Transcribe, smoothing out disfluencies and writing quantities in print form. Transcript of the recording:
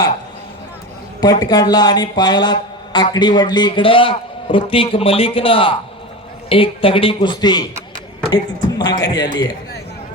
पट काढला आणि पायाला आकडी वडली इकडं ऋतिक मलिकनं. एक तगडी कुस्ती हे तिथून माघारी आली आहे.